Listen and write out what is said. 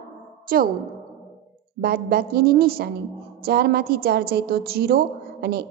14. બાદબાકીની નિશાની. 4માંથી 4 જાય તો 0 અને.